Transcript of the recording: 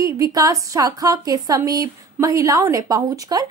विकास शाखा के समीप महिलाओं ने पहुंचकर।